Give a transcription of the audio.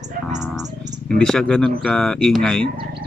Hindi siya ganun kaingay.